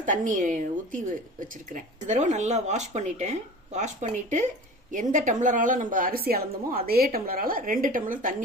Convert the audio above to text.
தண்ணி ஊற்றி வச்சுருக்கிறேன். இந்த தடவை நல்லா வாஷ் பண்ணிட்டேன். வாஷ் பண்ணிவிட்டு எந்த டம்ளரால் நம்ம அரிசி அளந்தோமோ அதே டம்ளரால் 2 டம்ளர் தண்ணி.